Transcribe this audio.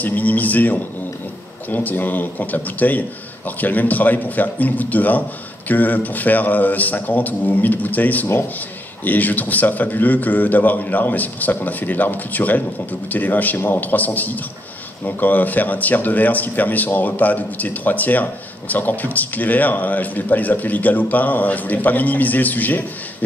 C'est minimisé, on compte et on compte la bouteille, alors qu'il y a le même travail pour faire une goutte de vin que pour faire 50 ou 1000 bouteilles souvent. Et je trouve ça fabuleux que d'avoir une larme, et c'est pour ça qu'on a fait les larmes culturelles. Donc on peut goûter les vins chez moi en 3 centilitres. Donc faire un tiers de verre, ce qui permet sur un repas de goûter 3 tiers. Donc c'est encore plus petit que les verres. Je voulais pas les appeler les galopins, je voulais pas minimiser le sujet.